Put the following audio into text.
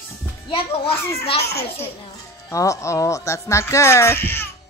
Yeah, but Wesley's back hurts right now. Uh-oh, that's not good.